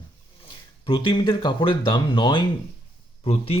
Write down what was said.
প্রতি মিটার কাপড়ের দাম 9 প্রতি।